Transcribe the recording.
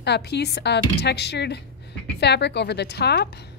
A piece of textured fabric over the top.